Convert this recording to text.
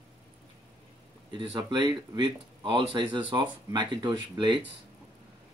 It is supplied with all sizes of Macintosh blades.